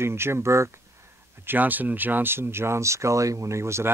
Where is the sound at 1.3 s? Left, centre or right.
Right.